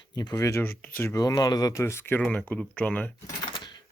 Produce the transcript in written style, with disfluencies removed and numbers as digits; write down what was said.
Nie powiedział, że tu coś było, no ale za to jest kierunek udupczony.